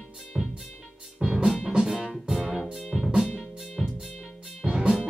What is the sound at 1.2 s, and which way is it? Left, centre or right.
Music, centre.